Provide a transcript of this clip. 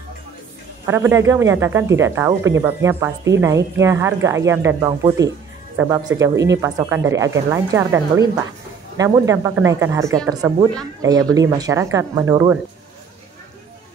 Para pedagang menyatakan tidak tahu penyebabnya pasti naiknya harga ayam dan bawang putih, sebab sejauh ini pasokan dari agen lancar dan melimpah. Namun dampak kenaikan harga tersebut, daya beli masyarakat menurun.